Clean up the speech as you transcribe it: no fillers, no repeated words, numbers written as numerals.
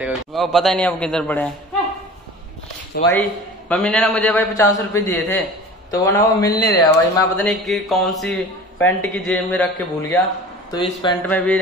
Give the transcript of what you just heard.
वो पता ही नहीं अब किधर पड़े हैं। तो भाई मम्मी ने ना मुझे भाई 50 रुपये दिए थे, तो वो ना वो मिल नहीं रहा भाई, मैं पता नहीं कि कौन सी पैंट की जेब में रख के भूल गया। तो इस पैंट में भी।